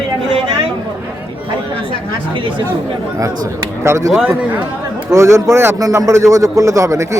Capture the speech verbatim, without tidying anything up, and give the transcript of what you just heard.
আচ্ছা, কারো যদি প্র- প্রয়োজন পড়ে আপনার নাম্বারে যোগাযোগ করলে তো হবে নাকি?